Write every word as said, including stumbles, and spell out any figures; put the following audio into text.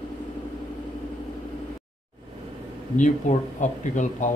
Newport Optical Power.